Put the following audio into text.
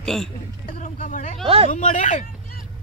Room ಮಾಡಿ.